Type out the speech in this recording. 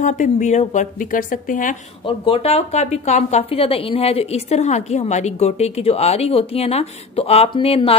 पे mirror work भी कर सकते हैं और गोटा का भी काम काफी ज्यादा इन है। जो इस तरह की हमारी गोटे की जो आ रही होती है ना, तो आपने।